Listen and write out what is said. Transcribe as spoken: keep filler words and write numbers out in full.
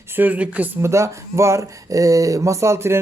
Sözlük kısmı da var. E, Masal Treni.